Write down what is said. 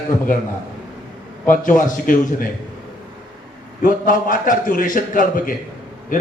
ಕಾರ್ಯಕ್ರಮಗಳನ್ನ, ಪಂಚವಾರ್ಷಿಕ ಯೋಜನೆ. ಇವತ್ತು ನಾವು ಮಾತಾಡ್ತೀವಿ ರೇಷನ್ ಕಾರ್ಡ್ ಬಗ್ಗೆ.